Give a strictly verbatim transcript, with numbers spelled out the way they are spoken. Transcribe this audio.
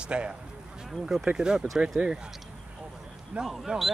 Staff. We'll go pick it up. It's right there. No, no.